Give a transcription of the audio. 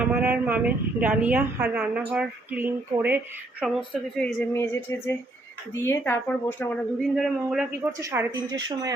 আমার আর মামের ডালিয়া আর রান্নাঘর ক্লিন করে সমস্ত কিছু এই যে মেজে টেজে দিয়ে তারপর বসলাম। ওটা দুদিন ধরে মঙ্গলা কী করছে, 3:30-এর সময়।